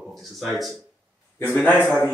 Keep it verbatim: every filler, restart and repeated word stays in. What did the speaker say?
Of the society. It's been nice having.